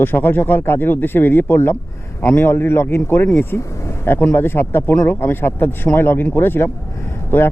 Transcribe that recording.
তো সকাল সকাল কাজের উদ্দেশ্যে বেরিয়ে পড়লাম। আমি already log in করে নিয়েছি। এখন বাজে 7:15। আমি 7টার সময় লগ ইন করেছিলাম। তো।